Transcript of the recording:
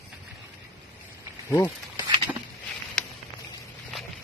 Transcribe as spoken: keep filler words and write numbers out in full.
Hmm.